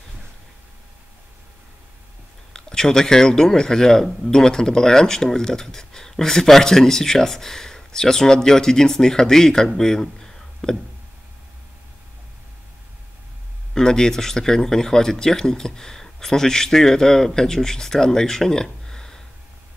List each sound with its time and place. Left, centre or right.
2.5 s speech: centre
13.7 s speech: centre